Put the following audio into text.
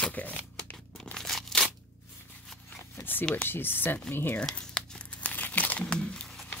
Okay. Let's see what she's sent me here.